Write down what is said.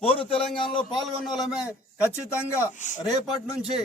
పోరు తెలంగాణలో పాల్గొన్న వాళ్ళమే. ఖచ్చితంగా రేపటి నుంచి.